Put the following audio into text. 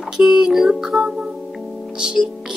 きぬこもち。